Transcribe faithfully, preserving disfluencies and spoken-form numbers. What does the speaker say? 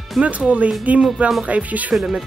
Mijn trolley, die moet ik wel nog eventjes vullen met